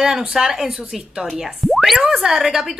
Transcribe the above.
Usar en sus historias. Pero vamos a recapitular.